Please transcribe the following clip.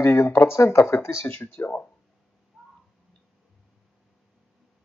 Гривен процентов и 1000 телом.